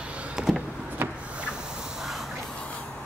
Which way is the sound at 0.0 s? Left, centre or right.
Centre.